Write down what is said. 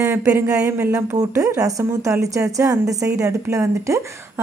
பெருங்காயம் எல்லாம் போட்டு ரசமும் தாளிச்சாச்சு. அந்த சைடு அடுப்பில் வந்துட்டு.